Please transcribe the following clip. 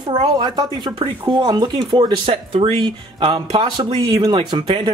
Overall, I thought these were pretty cool. I'm looking forward to set 3, possibly even like some Phantom